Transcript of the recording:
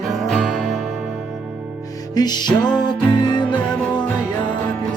І що ти не моя.